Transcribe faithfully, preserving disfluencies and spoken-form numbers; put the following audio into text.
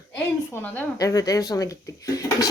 En sona değil mi? Evet, en sona gittik.